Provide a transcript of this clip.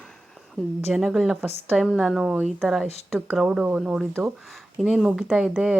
ಜನಗಳನ್ನ first time ನಾನು ಈ ಥರ ಇಷ್ಟು ಕ್ರೌಡು ನೋಡಿದ್ದು. ಇನ್ನೇನು ಮುಗಿತಾ ಇದೆ.